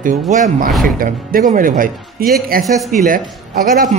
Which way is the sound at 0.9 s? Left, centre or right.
Right.